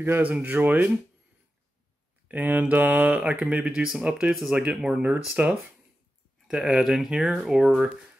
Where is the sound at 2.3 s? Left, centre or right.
Right.